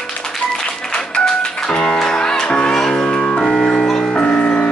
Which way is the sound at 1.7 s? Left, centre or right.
Centre.